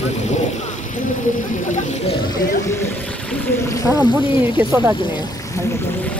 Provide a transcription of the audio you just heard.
아, 물이 이렇게 쏟아지네요.